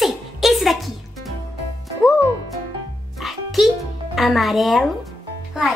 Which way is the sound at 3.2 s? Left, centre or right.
Centre.